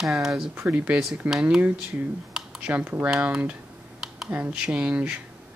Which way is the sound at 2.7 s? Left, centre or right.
Right.